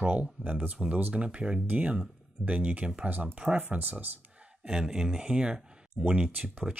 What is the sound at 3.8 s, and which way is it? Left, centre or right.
Speech, right.